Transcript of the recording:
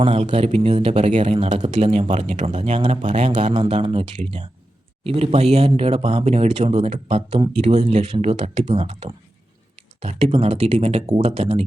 ആൾക്കാർ പിന്നെ ഇതിന്റെ പിറകെ ഇറങ്ങി നടക്കത്തില്ലെന്ന് ഞാൻ പറഞ്ഞിട്ടുണ്ട്. ഞാൻ അങ്ങനെ പറയാൻ കാരണം എന്താണെന്ന് വെച്ച് കഴിഞ്ഞാൽ, ഇവരിപ്പോൾ 5000 രൂപയുടെ പാമ്പിനെ മേടിച്ചുകൊണ്ട് വന്നിട്ട് 10ഉം 20ഉം ലക്ഷം രൂപ തട്ടിപ്പ് നടത്തും. തട്ടിപ്പ് നടത്തിയിട്ട് ഇവന്റെ കൂടെ തന്നെ നിൽക്കും.